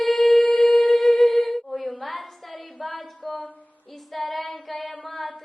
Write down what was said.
Ой, умер старий батько і старенька я мати.